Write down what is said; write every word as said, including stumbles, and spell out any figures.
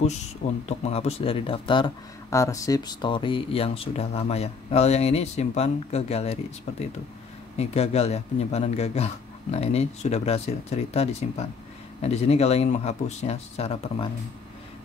Untuk menghapus dari daftar arsip story yang sudah lama ya. Kalau yang ini simpan ke galeri seperti itu. Ini gagal ya, penyimpanan gagal. Nah, ini sudah berhasil, cerita disimpan. Nah, di sini kalau ingin menghapusnya secara permanen.